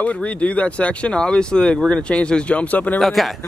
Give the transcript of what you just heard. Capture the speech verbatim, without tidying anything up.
I would redo that section. Obviously, like, we're gonna change those jumps up and everything. Okay.